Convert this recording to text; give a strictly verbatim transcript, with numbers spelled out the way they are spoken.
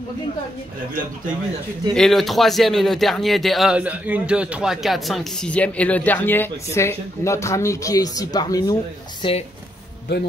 Elle a vu la bouteille vide. Et le troisième et le dernier des euh, un, deux, trois, quatre, cinq, sixième. Et le dernier, c'est notre ami qui est ici parmi nous, c'est Benoît.